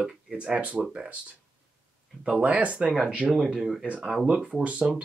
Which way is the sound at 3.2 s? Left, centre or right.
Centre.